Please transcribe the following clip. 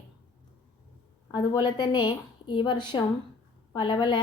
അതുപോലെ തന്നെ ഈ വർഷം പല പല